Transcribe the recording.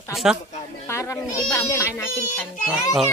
Isa? Parang, di ba, ang paa natin pantay. Oo.